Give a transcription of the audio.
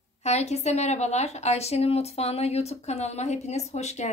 Herkese merhabalar. Ayşe'nin Mutfağı'na YouTube kanalıma hepiniz hoş geldiniz.